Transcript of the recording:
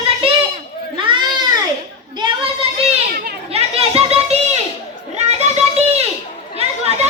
नाही, देवासाठी, या देशासाठी, राजासाठी, या ध्वजा.